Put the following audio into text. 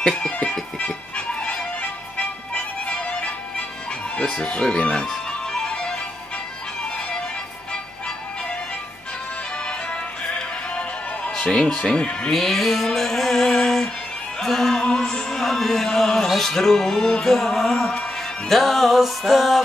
This is really nice. Sing, sing. Mile, da ostavljaš druga, da ostavljaš.